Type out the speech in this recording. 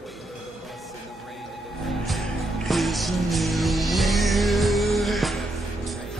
Isn't it weird?